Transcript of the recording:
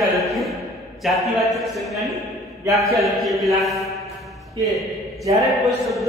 લખીએ. જાતિવાચક સંજ્ઞાની વ્યાખ્યા લખીએ પેલા કે જ્યારે કોઈ શબ્દ